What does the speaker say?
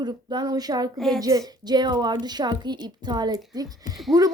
Gruptan o şarkıda Evet. CEO vardı. Şarkıyı iptal ettik. Grup.